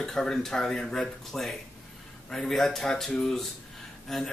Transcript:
Covered entirely in red clay, right? We had tattoos and.